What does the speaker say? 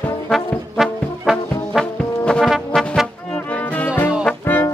(no speech)